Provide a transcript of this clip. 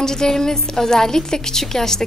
Öğrencilerimiz özellikle küçük yaştaki